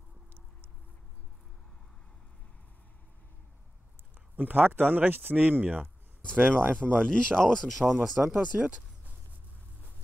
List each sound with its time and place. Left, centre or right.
4.4 s speech: right
6.5 s speech: centre
7.8 s speech: centre